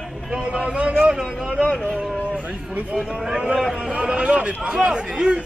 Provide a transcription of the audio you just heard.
Non, non, non, non, non, non, non, non. Pour le foot. Non, non, non, non, non, non, non.